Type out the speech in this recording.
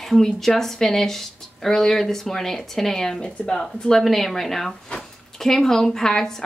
And we just finished earlier this morning at 10 a.m. It's 11 a.m. right now. Came home, packed.